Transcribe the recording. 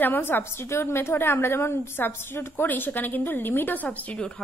যেমন সাবস্টিটিউট মেথডে আমরা যেমন সাবস্টিটিউট করি, সেখানে কিন্তু লিমিটও সাবস্টিটিউট।